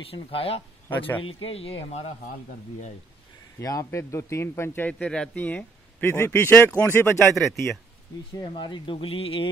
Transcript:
खाया। अच्छा। मिलके ये हमारा हाल कर दिया है। यहाँ पे 2-3 पंचायतें रहती हैं। पीछे कौन सी पंचायत रहती है? पीछे हमारी डुगली।